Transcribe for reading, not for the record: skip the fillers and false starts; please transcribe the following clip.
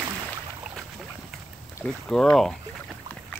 Good girl.